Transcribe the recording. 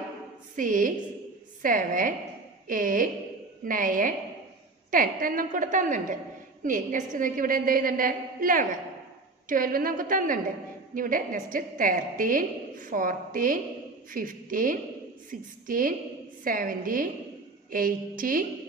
6, 7, 8, 9, 10. 10 നമുക്കിവിടെ തന്നിട്ടുണ്ട്. ഇനി നെക്സ്റ്റ് നോക്കി, ഇവിടെ എന്താ എഴുതണ്ടേ? 11, 12 നമുക്ക് തന്നിട്ടുണ്ട്. ഇനി ഇവിടെ next 13, 14, 15, 16, 17, 18.